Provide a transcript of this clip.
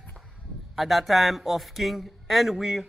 At that time of King Henry.